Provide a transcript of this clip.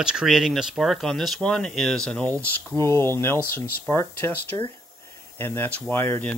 What's creating the spark on this one is an old school Knelson spark tester, and that's wired in.